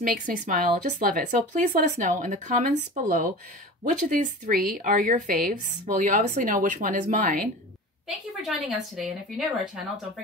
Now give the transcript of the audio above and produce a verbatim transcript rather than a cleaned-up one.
Makes me smile. Just love it. So please let us know in the comments below which of these three are your faves. Well, you obviously know which one is mine. Thank you for joining us today, and if you're new to our channel, don't forget